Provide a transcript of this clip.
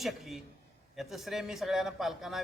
शकली. याचं श्रेय मी सगळ्यांना पालकांना.